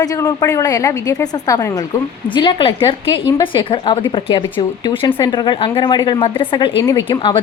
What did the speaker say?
കോളേജുകൾ ഉൾപ്പെടെയുള്ള എല്ലാ വിദ്യാഭ്യാസ സ്ഥാപനങ്ങൾക്കും ജില്ലാ കളക്ടർ K Inbasekar അവധി പ്രഖ്യാപിച്ചു. ട്യൂഷൻ സെന്ററുകൾ, അംഗനവാടികൾ, മദ്രസകൾ എന്നിവയ്ക്കും അവധി.